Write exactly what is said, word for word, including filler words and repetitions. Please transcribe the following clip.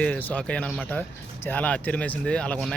Shock అయ్యాను అనమాట. చాలా ఆశ్చర్యం వేసింది. అలా ఉన్నాయి.